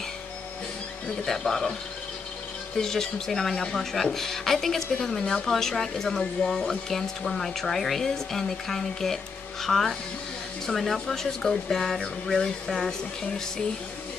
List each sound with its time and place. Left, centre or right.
1.2 s speech: centre
2.8 s speech: centre